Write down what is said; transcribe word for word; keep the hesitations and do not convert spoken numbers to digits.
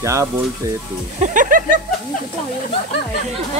क्या बोलते हैं तू?